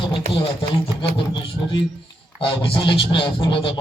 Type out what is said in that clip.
ಮತ್ತು ಆ ತಾಯಿ ದುರ್ಗಾ ಪರಮೇಶ್ವರಿ, ಆ ವಿಜಯಲಕ್ಷ್ಮಿ ಆಶೀರ್ವಾದ.